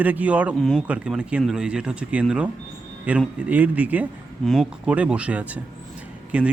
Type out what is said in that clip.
কি ওর মুখ আর কি, মানে কেন্দ্র, এই যেটা হচ্ছে কেন্দ্র, এর দিকে মুখ করে বসে আছে। কেন্দ্রিক।